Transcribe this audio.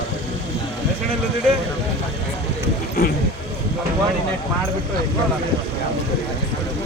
Coordinate ಮಾಡಿಬಿಟ್ಟು.